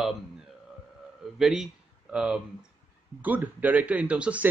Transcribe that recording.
very good director in terms of